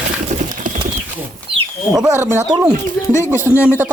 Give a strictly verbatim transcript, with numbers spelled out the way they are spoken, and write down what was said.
Aba, arab natulong. Hindi, gusto niya may.